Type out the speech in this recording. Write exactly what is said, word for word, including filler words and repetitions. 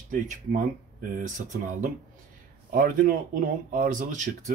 Ekipman e, satın aldım. Arduino Uno'm arızalı çıktı.